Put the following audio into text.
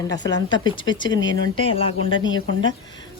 అసలు అంతా పిచ్చి పిచ్చిగా నేనుంటే ఎలాగ ఉండనీయకుండా.